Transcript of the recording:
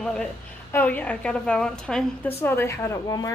Love it. Oh yeah, I got a Valentine. This is all they had at Walmart.